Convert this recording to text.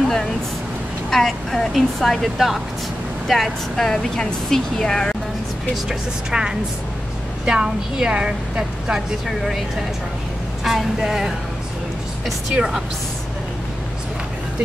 Inside the duct that we can see here, prestress strands down here that got deteriorated, and stirrups.